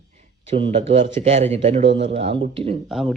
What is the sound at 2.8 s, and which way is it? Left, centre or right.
Speech, centre.